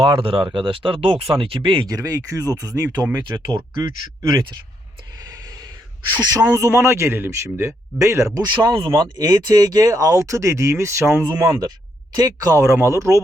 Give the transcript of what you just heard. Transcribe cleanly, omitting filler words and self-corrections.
Vardır arkadaşlar. 92 beygir ve 230 Nm tork güç üretir. Şu şanzımana gelelim şimdi. Beyler, bu şanzıman ETG 6 dediğimiz şanzımandır. Tek kavramalı.